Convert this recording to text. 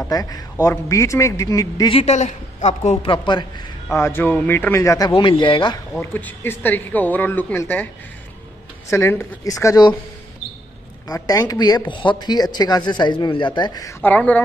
है और बीच में एक डिजिटल आपको प्रॉपर जो मीटर मिल जाता है वो मिल जाएगा। और कुछ इस तरीके का ओवरऑल लुक मिलता है। सिलेंडर इसका जो टैंक भी है बहुत ही अच्छे खासे साइज़ में मिल जाता है। अराउंड।